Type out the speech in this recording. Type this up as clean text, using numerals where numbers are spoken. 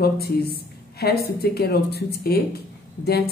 Properties: helps to take care of toothache, dental.